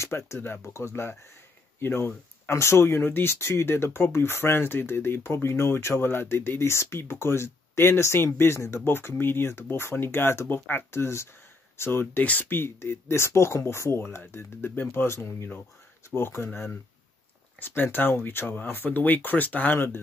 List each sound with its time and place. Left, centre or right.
0.0 s speech: left
17.6 s speech: left